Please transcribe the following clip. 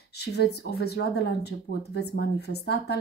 Și o veți lua de la început, veți manifesta.